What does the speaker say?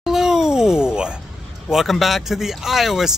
Hello! Welcome back to the Iowa.